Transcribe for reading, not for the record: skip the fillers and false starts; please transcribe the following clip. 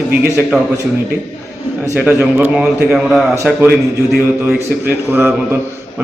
Biggest একটা opportunity, সেটা জঙ্গলমহল থেকে আমরা আশা করিনি, যদিও তো এক্সেপ্টেড করার মতন।